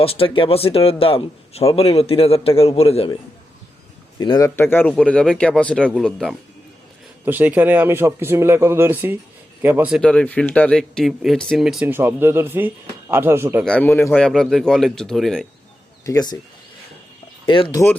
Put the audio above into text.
10টা ক্যাপাসিটারের দাম সর্বনিম্ন 3000 টাকার উপরে যাবে, 3000 টাকার উপরে যাবে ক্যাপাসিটারগুলোর দাম। তো সেইখানে আমি সব কিছু মিলায় কত ধরেছি, ক্যাপাসিটার, ফিল্টার, একটিভ, হেডসিন মিটসিন সব দিয়ে ধরছি 1800 টাকা। আমি মনে হয় আপনাদের কলেজ ধরি নাই, ঠিক আছে। এর।